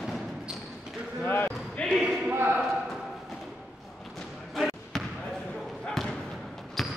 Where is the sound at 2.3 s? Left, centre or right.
Right.